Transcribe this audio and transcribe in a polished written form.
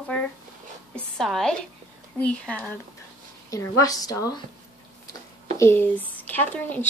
Over this side, we have in our wash stall is Catherine, and